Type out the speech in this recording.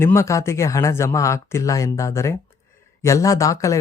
ನಿಮ್ಮ ಖಾತೆಗೆ ಹಣ ಜಮಾ ಆಗ್ತಿಲ್ಲ ಎಂದಾದರೆ ಎಲ್ಲ ದಾಖಲೆ.